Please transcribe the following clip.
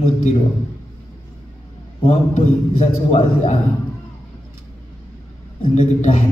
ኢልዎ። ኣቦይ፣ እዛ ጽዋእ እዚኣ እንደ ግዳ።